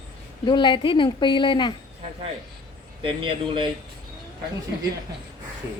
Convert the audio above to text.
ดูแลที่1 ปีเลยนะ ใช่ใช่แต่เมียดูเลยทั้งชีวิต